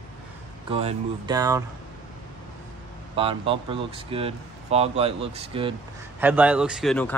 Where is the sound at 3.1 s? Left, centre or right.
Centre.